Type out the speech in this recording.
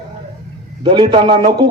दलितांना नको.